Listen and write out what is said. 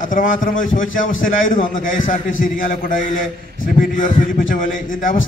അത്രമാത്രം ഒരു ശോച്യാവസ്ഥയിലായിരുന്നു അന്ന് KSRTC ഇരിങ്ങാലക്കുടയിലെ ശ്രീ PT George സൂചിപ്പിച്ച പോലെ ഇതിന്റെ അവസ്ഥ.